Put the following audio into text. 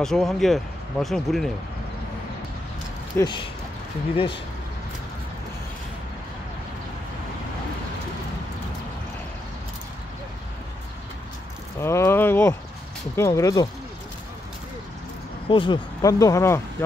야소 한 개 말씀을 부리네요. 됐시, 정리됐어. 아이고, 그냥 그래도 호수 반도 하나.